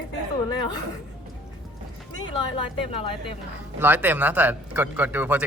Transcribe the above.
40เลยเหรอ นี่100เต็มนะ100เต็มนะ 100เต็มนะ แต่กดดูโปรเจ